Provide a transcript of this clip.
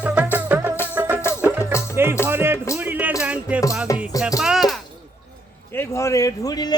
এই ঘরে ঢুড়িলে জানতে পাবি খেপা, এই ঘরে ঢুড়িলে।